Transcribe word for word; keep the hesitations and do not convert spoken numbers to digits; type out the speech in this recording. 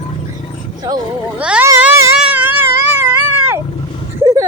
So, ay!